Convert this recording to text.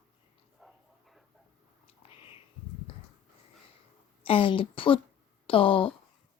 And put the